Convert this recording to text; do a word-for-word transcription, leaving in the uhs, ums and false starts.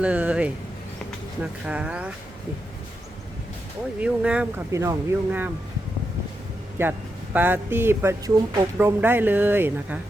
เลย นะคะนี่ โอ้ยวิวงามค่ะพี่น้องวิวงาม จัดปาร์ตี้ประชุมอบรมได้เลยนะคะ